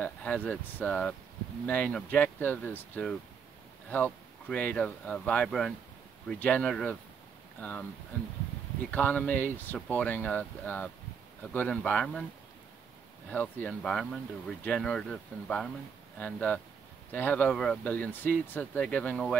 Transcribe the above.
Has its main objective is to help create a vibrant, regenerative economy supporting a good environment, a healthy environment, a regenerative environment. And they have over 1 billion seeds that they're giving away.